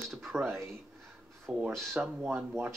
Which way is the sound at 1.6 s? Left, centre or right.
Centre.